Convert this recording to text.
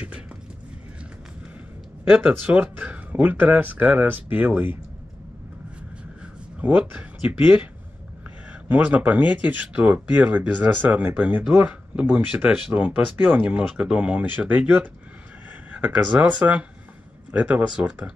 Этот сорт ультраскороспелый. Вот теперь можно пометить, что первый безрассадный помидор, ну, будем считать, что он поспел, немножко дома он еще дойдет, оказался этого сорта.